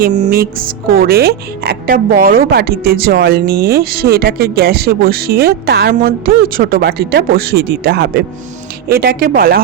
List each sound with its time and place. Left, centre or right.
0.0 s a woman's voice: right